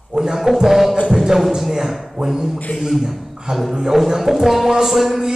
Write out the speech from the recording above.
Onyankopɔn apagya wo gyina a w'anim yɛ nyam. Hallelujah. Onyankopɔn no ara so anim yɛ.